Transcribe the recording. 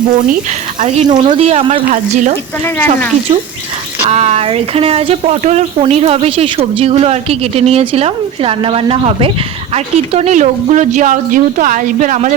বোনই আর কি ননদই আমার ভাজছিল সব কিছু। আর এখানে আছে পটল আর পনির হবে, সেই সবজিগুলো আর কি কেটে নিয়েছিলাম, রান্না বান্না হবে। আর কীর্তনী লোকগুলো যেহেতু আসবেন আমাদের।